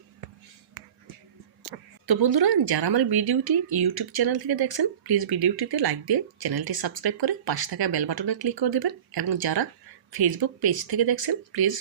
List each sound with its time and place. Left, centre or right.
2.0 s speech: right